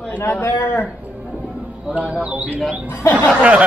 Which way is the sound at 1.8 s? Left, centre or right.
Right.